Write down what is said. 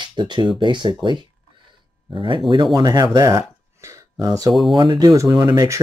the tube basically. All right, and we don't want to have that. So what we want to do is we want to make sure